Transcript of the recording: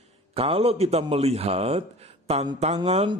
Kalau kita melihat tantangan